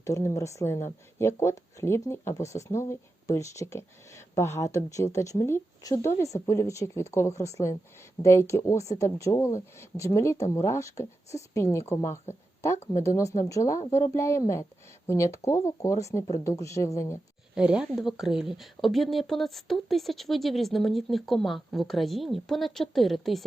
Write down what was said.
Культурним рослинам, як от хлібний або сосновий пильщики. Багато бджіл та джмелів – чудові запилювачі квіткових рослин. Деякі оси та бджоли, джмелі та мурашки – суспільні комахи. Так, медоносна бджола виробляє мед – винятково корисний продукт живлення. Ряд двокрилі об'єднує понад 100 тисяч видів різноманітних комах. В Україні понад 4 тисячі.